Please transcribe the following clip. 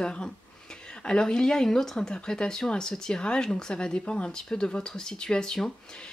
Alors il y a une autre interprétation à ce tirage, donc ça va dépendre un petit peu de votre situation.